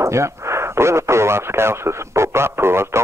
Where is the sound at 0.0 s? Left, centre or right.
Right.